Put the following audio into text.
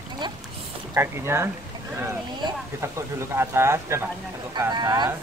Kakinya. Nah, ditekuk dulu ke atas, coba tekuk ke atas.